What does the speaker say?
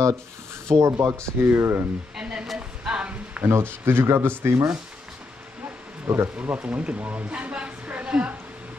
Got $4 here and... And then this, I know. Did you grab the steamer? Yep. Okay. What about the Lincoln Logs? $10 for the...